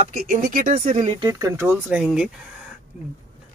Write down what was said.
आपके इंडिकेटर से related controls रहेंगे।